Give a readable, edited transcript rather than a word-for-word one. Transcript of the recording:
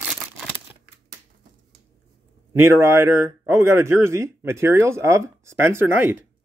Niederreiter. Oh, we got a jersey. Materials of Spencer Knight.